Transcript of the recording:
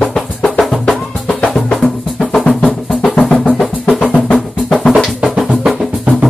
(no speech)